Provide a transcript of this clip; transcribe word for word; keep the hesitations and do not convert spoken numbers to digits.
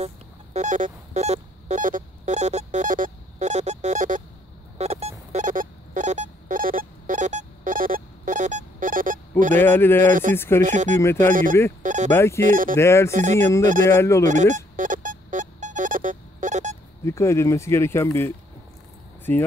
Bu değerli değersiz karışık bir metal gibi. Belki değersizin yanında değerli olabilir. Dikkat edilmesi gereken bir sinyal.